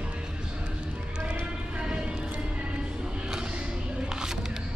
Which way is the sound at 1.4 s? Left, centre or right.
Right.